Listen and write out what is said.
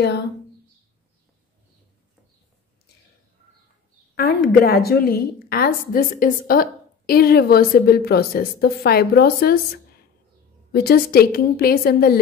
And gradually, as this is a irreversible process, the fibrosis which is taking place in the